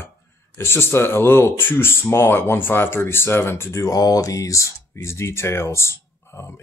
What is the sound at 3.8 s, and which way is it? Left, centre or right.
Speech, left.